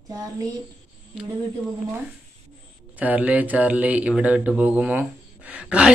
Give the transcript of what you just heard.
Charlie ഇവിടെ വിട്ടു പോകുമോ? ചാർലി, ചാർലി ഇവിടെ വിട്ടു പോകുമോ?